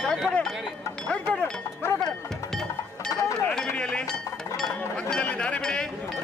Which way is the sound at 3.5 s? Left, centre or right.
Centre.